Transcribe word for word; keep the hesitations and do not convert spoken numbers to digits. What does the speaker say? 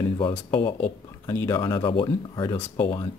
Involves power up and either another button or just power and